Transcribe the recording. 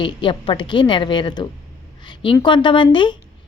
ఎప్పటికీ నెరవేరదు. ఇంకొంతమంది.